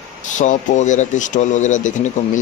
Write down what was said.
Shop वगैरह के stall वगैरह देखने को मिल।